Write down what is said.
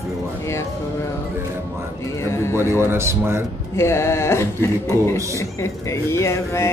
Everyone. Yeah, for real. Yeah, man. Yeah. Everybody wanna smile. Yeah. Come to the coast. Yeah, man.